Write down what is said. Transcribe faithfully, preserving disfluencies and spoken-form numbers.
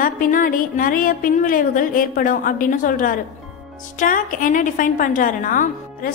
பின்னாடி நிறைய பின்விளைவுகள் ஏற்படும் அப்படின்னு சொல்கிறாரு. ஸ்ட்ராக் என்ன டிஃபைன் பண்ணுறாருன்னா,